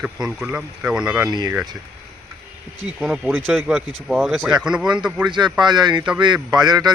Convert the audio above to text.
Phone করলাম, তাই ওনারা নিয়ে গেছে। কি কোনো পরিচয় বা কিছু পাওয়া গেছে? এখনও পর্যন্ত পরিচয় পাওয়া যায়নি, তবে বাজারে।